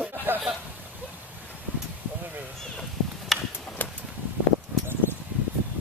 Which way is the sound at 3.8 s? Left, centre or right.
Left.